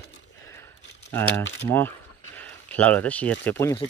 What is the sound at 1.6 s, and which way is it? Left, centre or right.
Speech, centre.